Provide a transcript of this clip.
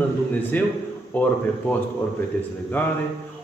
În Dumnezeu, ori pe post, ori pe dezlegare,